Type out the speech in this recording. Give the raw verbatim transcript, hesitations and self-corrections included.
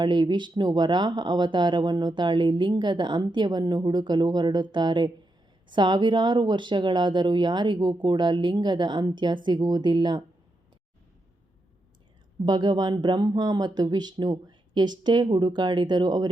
ವಿಷ್ಣು ವರಾಹ ಅವತಾರವನ್ನು ತಾಳಿ ಲಿಂಗದ ಅಂತ್ಯವನ್ನು ಹುಡುಕಲು ಹೊರಡುತ್ತಾರೆ. ಸಾವಿರಾರು ವರ್ಷಗಳಾದರೂ ಯಾರಿಗೂ ಕೂಡ ಲಿಂಗದ ಅಂತ್ಯ ಸಿಗುವುದಿಲ್ಲ. ಭಗವಾನ್ ಬ್ರಹ್ಮ ಮತ್ತು ವಿಷ್ಣು ಎಷ್ಟೇ ಹುಡುಕಾಡಿದರೂ ಅವರಿಗೆ.